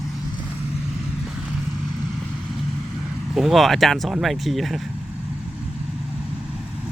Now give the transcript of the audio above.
ผมก็อาจารย์สอนมาอีกทีนะ